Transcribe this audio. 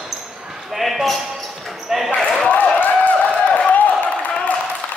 靚波，靚仔。